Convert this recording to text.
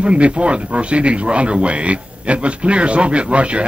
Even before the proceedings were underway, it was clear Soviet Russia